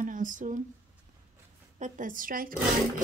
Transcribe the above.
Soon. But the straight one.